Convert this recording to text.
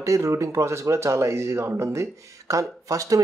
Routing process కూడా చాలా ఈజీగా ఉంటుంది. కానీ ఫస్ట్.